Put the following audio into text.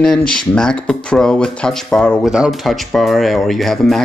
Inch MacBook Pro with Touch Bar or without Touch Bar, or you have a